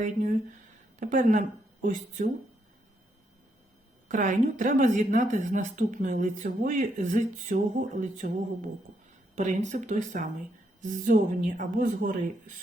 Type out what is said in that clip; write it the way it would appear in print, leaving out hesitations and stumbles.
Тепер нам ось цю крайню треба з'єднати з наступною лицьовою з цього лицьового боку. Принцип той самий. Ззовні або згори.